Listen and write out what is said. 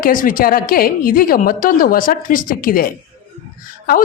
Case ವಿಚಾರಕ್ಕೆ ಇದೀಗ ಮತ್ತೊಂದು ಹೊಸ ಟ್ವಿಸ್ಟ್ ಸಿಕ್ಕಿದೆ. ಹೌದು.